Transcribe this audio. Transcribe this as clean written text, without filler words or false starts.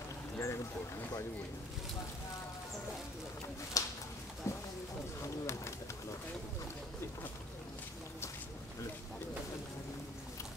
Ya, ya, gempur. Nampak juga.